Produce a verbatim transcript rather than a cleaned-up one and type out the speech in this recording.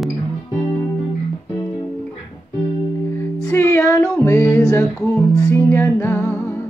Tsy anomezako tsiny anao.